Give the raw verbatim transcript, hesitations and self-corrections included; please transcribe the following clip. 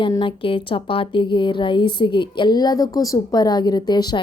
ಅನ್ನಕ್ಕೆ, ಚಪಾತಿಗೆ, ರೈಸಿಗೆ ಎಲ್ಲದಕ್ಕೂ ಸೂಪರ್ ಆಗಿರುತ್ತೆ.